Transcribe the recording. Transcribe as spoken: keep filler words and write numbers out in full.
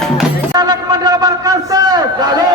चालक मंडळ बरखास्त.